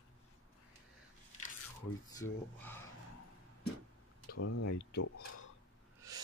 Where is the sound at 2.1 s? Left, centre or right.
Centre.